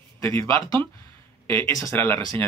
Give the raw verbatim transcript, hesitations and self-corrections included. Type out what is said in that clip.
De Edith Wharton. Eh, esa será la reseña.